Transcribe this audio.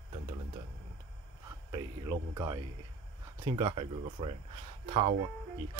噔噔噔噔，鼻窿雞，點解係佢個 friend？偷啊！咦？